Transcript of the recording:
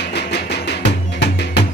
(no speech)